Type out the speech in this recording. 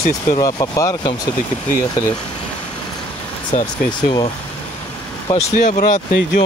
Сперва по паркам все-таки приехали в Царское Село. Пошли обратно, идем.